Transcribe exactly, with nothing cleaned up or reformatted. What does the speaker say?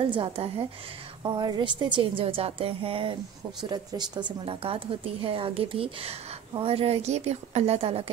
जाता है और रिश्ते चेंज हो जाते हैं, खूबसूरत रिश्तों से मुलाकात होती है आगे भी। और ये भी अल्लाह ताला का।